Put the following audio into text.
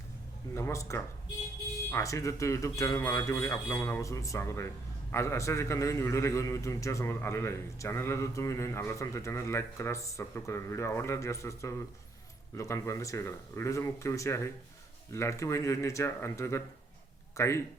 नमस्कार, Ashish Datta YouTube channel मराठीमध्ये आपलं मनापासून स्वागत आहे. आज अशाच एका नवीन व्हिडिओला घेऊन मी तुमच्यासमोर आलेलो आहे. चॅनलला जर तुम्ही नवीन आला असाल तर चॅनल लाईक करा, सबस्क्राईब करा. व्हिडिओ आवडला जास्तीत जास्त लोकांपर्यंत शेअर करा. व्हिडिओचा मुख्य विषय आहे, लाडकी बहीण योजनेच्या अंतर्गत काही.